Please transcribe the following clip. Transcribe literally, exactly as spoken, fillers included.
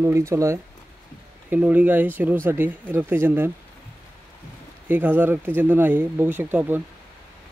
Loading चालू आहे. हे लोडिंग आहे शिरूरसाठी रक्तचंदन, एक हजार रक्तचंदन आहे, बघू शकतो आपण.